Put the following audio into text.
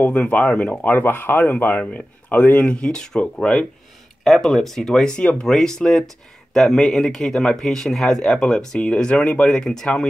Cold environment or out of a hot environment? Are they in heat stroke, right? Epilepsy. Do I see a bracelet that may indicate that my patient has epilepsy? Is there anybody that can tell me?